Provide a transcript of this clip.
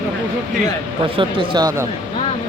65 চা দাম।